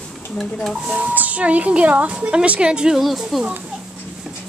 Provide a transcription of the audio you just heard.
Can I get off now? Sure, you can get off. I'm just gonna do a little food.